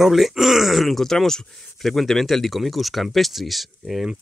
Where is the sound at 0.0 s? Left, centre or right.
Centre.